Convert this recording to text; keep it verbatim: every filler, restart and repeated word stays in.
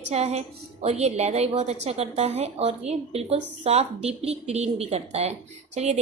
अच्छा है और ये लेदर भी बहुत अच्छा करता है और ये बिल्कुल साफ डीपली क्लीन भी करता है। चलिए।